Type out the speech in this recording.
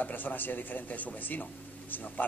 Persona sea diferente de su vecino, sino para